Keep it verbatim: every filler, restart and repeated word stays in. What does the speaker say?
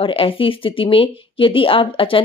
और ऐसी स्थिति में यदि आप अचानक।